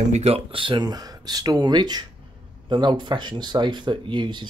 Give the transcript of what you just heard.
And we've got some storage, an old-fashioned safe that uses